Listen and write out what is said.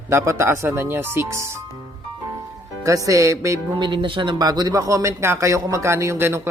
Dapat taasan na niya 6. Kasi may bumili na siya ng bago. Di ba comment nga kayo kung magkano yung ganong.